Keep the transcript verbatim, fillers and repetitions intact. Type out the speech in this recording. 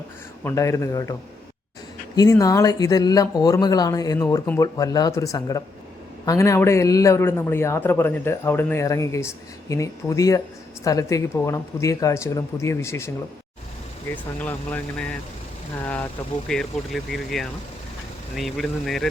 ഉണ്ടായിരുന്നു കേട്ടോ. ഇനി നാളെ ഇതെല്ലാം ഓർമ്മകളാണ് എന്ന് ഓർക്കുമ്പോൾ വല്ലാത്തൊരു സങ്കടം. അങ്ങനെ അവിടെ എല്ലാവരോടും നമ്മൾ യാത്ര പറഞ്ഞിട്ട് അവിടെ നിന്ന് ഇറങ്ങി ഗൈസ്. ഇനി പുതിയ സ്ഥലത്തേക്ക് പോകണം, പുതിയ കാഴ്ചകളും പുതിയ വിശേഷങ്ങളും. ഗൈസ്, ഞങ്ങൾ നമ്മളങ്ങനെ തബൂക്ക് എയർപോർട്ടിൽ എത്തിയിരിക്കുകയാണ്. ഇനി ഇവിടുന്ന് നേരെ.